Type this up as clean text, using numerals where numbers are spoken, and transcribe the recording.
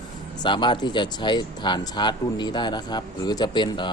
สามารถที่จะใช้ถ่านชาร์จรุ่นนี้ได้นะครับ หรือจะเป็น